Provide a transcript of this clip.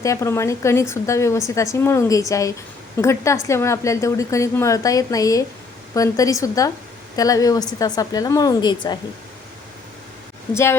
त्याप्रमाणे कणिकसुद्धा व्यवस्थित अशी मळून घ्यायची आहे. घट्ट असल्यामुळे आपल्याला तेवढी कणिक मळता येत नाही आहे, पण तरीसुद्धा त्याला व्यवस्थित असं आपल्याला मळून घ्यायचं आहे. ज्या